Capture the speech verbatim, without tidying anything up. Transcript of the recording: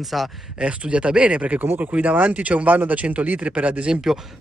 Eh, studiata bene, perché comunque qui davanti c'è un vano da cento litri per ad esempio.